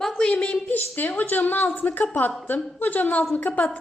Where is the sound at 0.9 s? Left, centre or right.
Left.